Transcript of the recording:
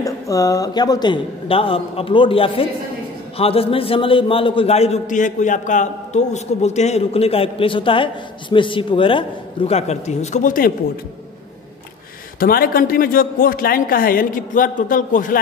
क्या बोलते हैं, अपलोड या फिर हाँ 10 मिनट से मान लो कोई गाड़ी रुकती है कोई आपका, तो उसको बोलते हैं रुकने का एक प्लेस होता है जिसमें शिप वगैरह रुका करती है, उसको बोलते हैं पोर्ट। तो हमारे कंट्री में जो कोस्ट लाइन का है, यानी कि पूरा टोटल कोस्ट।